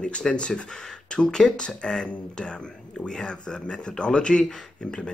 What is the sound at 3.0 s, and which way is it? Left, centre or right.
Speech, left.